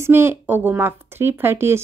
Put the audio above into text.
इसमें omega 3 fatty.